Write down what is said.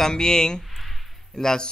También la